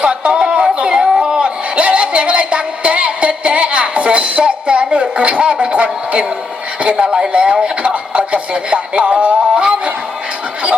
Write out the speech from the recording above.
ขอโทษหนูขอโทษและเสียงอะไรดังแจ๊ะแจ๊ะแจ๊ะอ่ะ เสียงแจ๊ะแจ๊ะนี่คือพ่อเป็นคนกินอะไรแล้ว มันจะเสียงดังนิด อ๋อ นึง พ่อกิน